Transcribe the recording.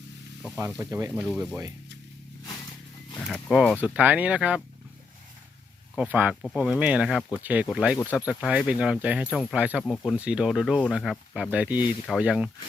พ่อควานก็จะแวะมาดูบ่อยๆนะครับ ก็สุดท้ายนี้นะครับ ก็ฝากพ่อพ่อแม่แม่ๆนะครับ กดแชร์กดไลค์กด Subscribe เป็นกำลังใจให้ช่องพลายทรัพย์มงคลซีโดโดโดนะครับตราบใดที่เขายัง